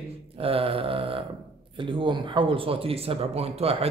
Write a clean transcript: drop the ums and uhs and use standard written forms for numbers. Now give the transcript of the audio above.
اللي هو محول صوتي 7.1.